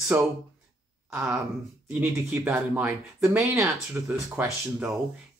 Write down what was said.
So you need to keep that in mind. The main answer to this question, though,